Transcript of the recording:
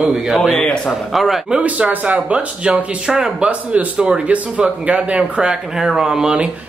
Movie, Oh, yeah, sorry about that. All right, movie starts out a bunch of junkies trying to bust into the store to get some fucking goddamn crack and heroin money.